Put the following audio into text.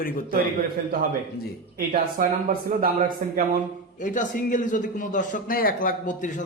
তৈরি করে ফেলতে হবে। জি। এটা 6 নাম্বার ছিল, দাম রাখছেন কেমন? এটা সিঙ্গেলি যদি কোনো দর্শক নেয় 1,32,000।